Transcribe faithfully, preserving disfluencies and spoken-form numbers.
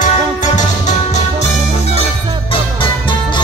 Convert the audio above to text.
Con su, con sobrino.